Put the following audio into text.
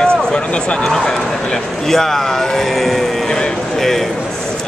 Fueron 2 años, ¿no? Que dejaste de pelear. Ya.